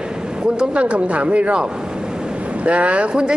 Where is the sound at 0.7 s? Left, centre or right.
Right.